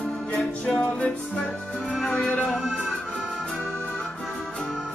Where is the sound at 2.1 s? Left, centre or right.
Left.